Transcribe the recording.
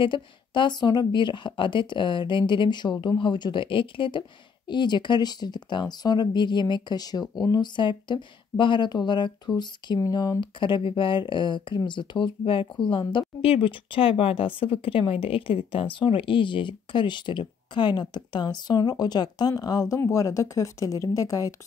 Daha sonra bir adet rendelemiş olduğum havucu da ekledim. İyice karıştırdıktan sonra bir yemek kaşığı unu serptim. Baharat olarak tuz, kimyon, karabiber, kırmızı toz biber kullandım. 1,5 çay bardağı sıvı kremayı da ekledikten sonra iyice karıştırıp kaynattıktan sonra ocaktan aldım. Bu arada köftelerim de gayet güzel.